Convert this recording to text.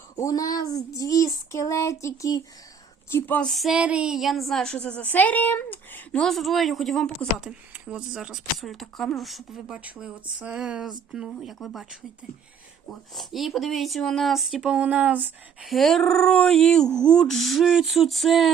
У нас дві скелетики, типа серії. Я не знаю, що це за серія. Ну, але зато я хотів вам показати. От зараз поставлю так камеру, щоб ви бачили оце, ну, як ви бачите. От. І подивіться, у нас, типа, у нас герої Гуджитсу. Це.